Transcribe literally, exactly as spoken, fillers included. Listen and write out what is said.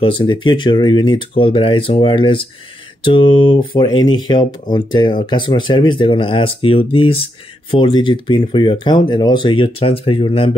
Because in the future, if you need to call Verizon Wireless to for any help on the customer service, they're gonna ask you this four digit PIN for your account, and also you transfer your number.